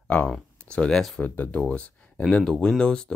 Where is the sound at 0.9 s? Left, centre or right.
Centre.